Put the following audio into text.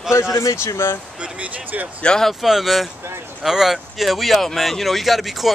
Pleasure to meet you, man. Good to meet you too. Y'all have fun, man. Thanks. All right. Yeah, we out, man. You know, you got to be